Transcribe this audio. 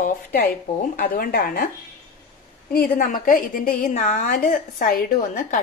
Soft ആയി പോവും, അതുകൊണ്ടാണ്. ഇനി ഇത് നമുക്ക് ഇതിന്റെ ഈ നാല് സൈഡും ഒന്ന്